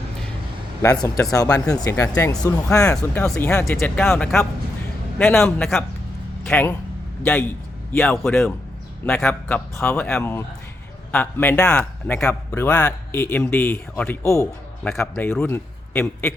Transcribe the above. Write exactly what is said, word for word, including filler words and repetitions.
ร้านสมจัดซาวบ้านเครื่องเสียงกลางแจ้ง ศูนย์ หก ห้า ศูนย์ เก้า สี่ ห้า เจ็ด เจ็ด เก้า นะครับ แนะนำนะครับ แข็งใหญ่ยาวกว่าเดิมนะครับ กับ Power Amp Amanda นะครับ หรือว่า AMD Audio นะครับ ในรุ่น MX.